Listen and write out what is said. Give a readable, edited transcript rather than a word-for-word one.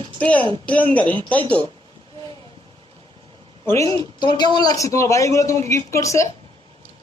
Train গাড়ি, তাই তো? অরিন, তোমার কেমন লাগছে? তোমার ভাই এগুলো তোমাকে গিফট করছে?